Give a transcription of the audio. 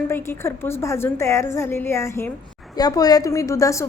पैकी खरपूस भाजून तयार झालेली आहे. या पोळ्या तुम्ही दुधासोबत.